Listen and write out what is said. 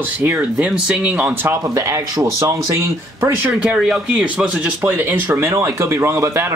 Hear them singing on top of the actual song singing. Pretty sure in karaoke you're supposed to just play the instrumental. I could be wrong about that.